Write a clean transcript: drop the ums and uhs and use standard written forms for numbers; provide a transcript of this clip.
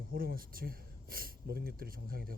호르몬 수치 모든 것들이 정상이 되어.